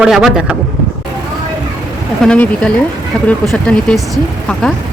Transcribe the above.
পরে আবার দেখাবো। এখন আমি বিকালে ঠাকুরের প্রসাদটা নিতে এসেছি, ফাঁকা।